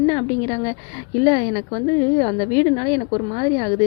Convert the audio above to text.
அப்படிங்கிறாங்க. இல்லை எனக்கு வந்து அந்த வீடுனால எனக்கு ஒரு மாதிரி ஆகுது.